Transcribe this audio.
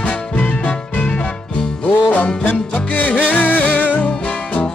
Roll on Kentucky Hill.